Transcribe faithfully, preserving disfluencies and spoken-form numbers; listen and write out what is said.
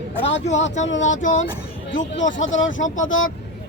রাজু হাসান রাজন, যুগ্ম সাধারণ সম্পাদক।